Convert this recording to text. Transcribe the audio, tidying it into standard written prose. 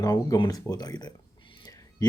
ನಾವು ಗಮನಿಸಬಹುದಾಗಿದೆ.